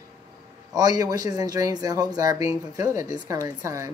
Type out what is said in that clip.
All your wishes and dreams and hopes are being fulfilled at this current time.